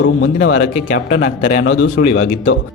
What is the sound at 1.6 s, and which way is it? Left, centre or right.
Speech, left.